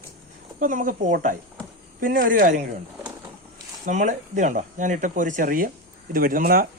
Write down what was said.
അപ്പോൾ നമുക്ക് പോട്ടായി. പിന്നെ ഒരു കാര്യം കൂടിയുണ്ട്. നമ്മൾ ഇത് കണ്ടോ, ഞാൻ ഇട്ടപ്പോൾ ഒരു ചെറിയ ഇത് പറ്റി. നമ്മൾ ആ